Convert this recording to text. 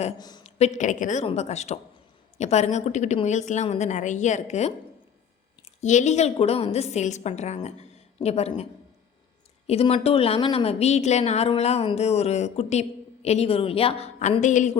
Bed கிடைக்கிறது ரொம்ப கஷ்டம். இங்கே பாருங்கள், குட்டி குட்டி முயல்ஸ்லாம் வந்து நிறைய இருக்குது. எலிகள் கூட வந்து சேல்ஸ் பண்ணுறாங்க. இங்கே பாருங்கள். இது மட்டும் இல்லாமல் நம்ம வீட்டில் நார்மலாக வந்து ஒரு குட்டி எலி வரும் இல்லையா, அந்த எலி.